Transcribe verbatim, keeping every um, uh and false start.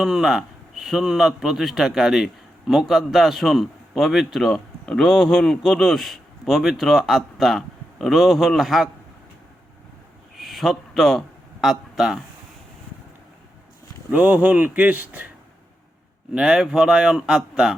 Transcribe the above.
সুন্না সুন্নত প্রতিষ্ঠাকারী, মুকাদ্দাসুন পবিত্র, রুহুল কুদুস পবিত্র আত্মা, রুহুল হাক সত্য আত্মা, রুহুল কিস্ত ন্যায়পরায়ণ আত্মা।